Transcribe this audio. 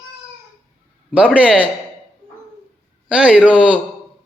बाबडे, hero.